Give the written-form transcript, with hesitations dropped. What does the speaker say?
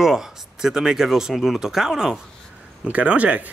Você também quer ver o som do Uno tocar ou não? Não quer não, Jack?